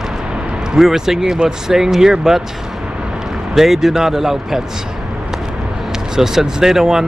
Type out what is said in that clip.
We were thinking about staying here, but they do not allow pets. So since they don't want